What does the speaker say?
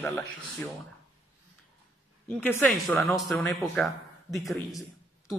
Dalla scissione. In che senso la nostra è un'epoca di crisi?